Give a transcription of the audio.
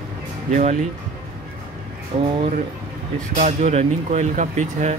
ये वाली। और इसका जो रनिंग कॉइल का पिच है।